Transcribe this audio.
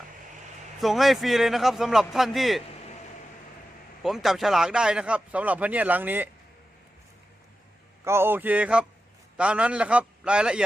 ส่งให้ฟรีเลยนะครับสำหรับท่านที่ ผมจับฉลากได้นะครับสำหรับพะเนียดหลังนี้ ก็โอเคครับ ตามนั้นแหละครับรายละเอียด